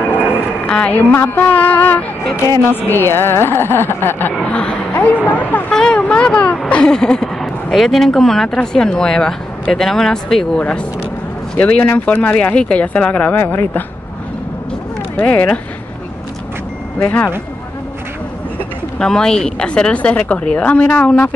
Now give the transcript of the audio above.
Hay un mapa que nos guía. Hay un mapa. Hay un mapa. Ellos tienen como una atracción nueva, que tienen unas figuras. Yo vi una en forma de ají que ya se la grabé ahorita. Pero, déjame. Vamos a ir a hacer ese recorrido. Ah, mira, una